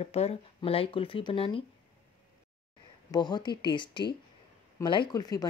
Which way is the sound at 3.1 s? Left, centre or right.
Centre.